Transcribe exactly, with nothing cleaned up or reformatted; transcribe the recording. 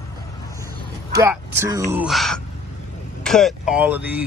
Got to cut all of these.